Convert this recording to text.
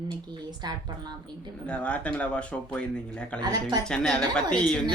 இன்னைக்கு ஸ்டார்ட் பண்ணலாம் அப்படின்ட்டு. இந்த வா தமிழா வா ஷோ போயிருந்தீங்களே கலைஞர் டிவி சென்னை, அதை பற்றி வந்து.